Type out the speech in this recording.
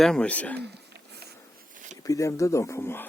Йдемося і підемо додому помалу.